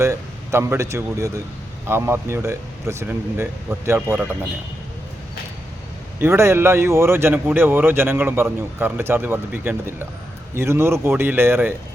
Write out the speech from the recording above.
തമ്പടിച്ചു കൂടിയത് ആം ആദ്മിയുടെ പ്രസിഡൻറ്റിന്റെ ഒറ്റയാൾ പോരാട്ടം തന്നെയാണ്. ഇവിടെയെല്ലാം ഈ ഓരോ കൂടിയ ഓരോ ജനങ്ങളും പറഞ്ഞു കറണ്ട് ചാർജ് വർദ്ധിപ്പിക്കേണ്ടതില്ല, 200 കോടിയിലേറെ.